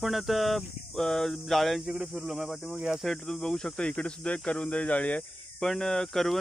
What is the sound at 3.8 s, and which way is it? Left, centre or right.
Speech, left.